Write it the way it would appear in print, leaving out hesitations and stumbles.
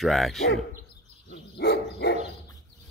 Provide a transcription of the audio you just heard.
Distraction.